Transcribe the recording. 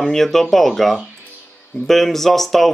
mnie do Boga, bym został